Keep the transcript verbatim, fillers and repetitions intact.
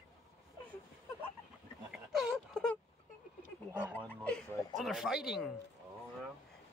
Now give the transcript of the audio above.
That one looks like Oh, they're fighting. Oh, yeah.